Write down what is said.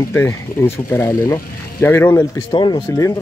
Insuperable, ¿no? Ya vieron el pistón, los cilindros.